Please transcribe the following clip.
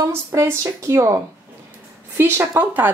Vamos pra este aqui, ó. Ficha pautada.